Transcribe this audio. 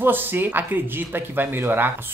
Você acredita que vai melhorar a